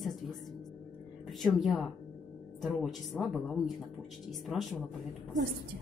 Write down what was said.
Ответственность. Причем я 2 числа была у них на почте и спрашивала про эту посылку. Здравствуйте.